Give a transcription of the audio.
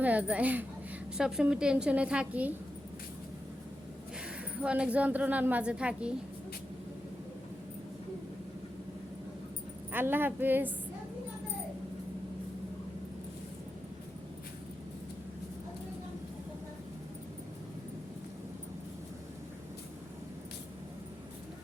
হয়ে যায়। সবসময় টেনশনে থাকি, অনেক যন্ত্রণার মাঝে থাকি। আল্লাহ হাফেজ।